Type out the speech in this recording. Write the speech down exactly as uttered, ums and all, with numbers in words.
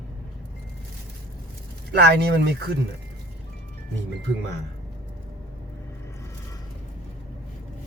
ลายนี้มันไม่ขึ้นอ่ะ นี่มันเพิ่งมา